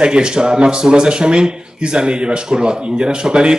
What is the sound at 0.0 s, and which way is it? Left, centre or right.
Speech, right.